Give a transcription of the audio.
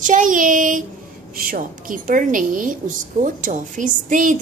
चाहिए। शॉपकीपर ने उसको टॉफीज दे।